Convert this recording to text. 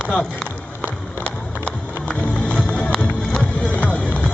Tak.